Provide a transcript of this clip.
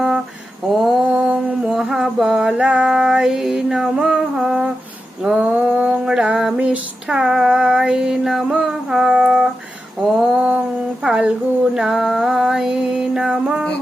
ওং মহাবলায় নমঃ। ওং রামিষ্ঠায় নমঃ। ওং ফাল্গুনায় নমঃ।